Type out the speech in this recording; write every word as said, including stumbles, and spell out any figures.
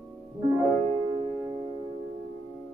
(no speech)